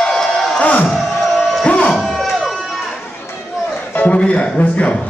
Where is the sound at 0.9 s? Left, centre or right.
Centre.